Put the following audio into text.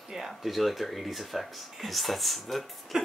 Yeah. Did you like their 80s effects? Because that's.